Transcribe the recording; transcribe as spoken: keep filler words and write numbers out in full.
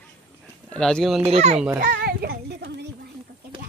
राजगीर मंदिर एक नंबर है।